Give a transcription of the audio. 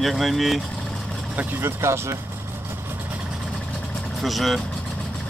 Jak najmniej takich wędkarzy, którzy